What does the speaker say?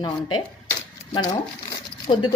ఉంటే మనం కొద్ది.